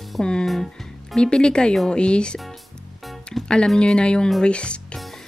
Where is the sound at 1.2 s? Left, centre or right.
Left.